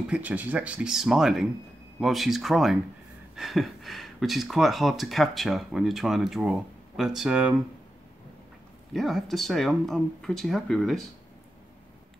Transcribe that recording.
Picture, she's actually smiling while she's crying, which is quite hard to capture when you're trying to draw. But yeah, I have to say I'm pretty happy with this.